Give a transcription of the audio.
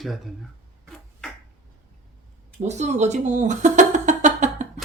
해야 되냐? 못 쓰는 거지 뭐.